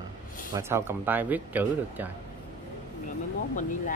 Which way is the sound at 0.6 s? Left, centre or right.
Centre.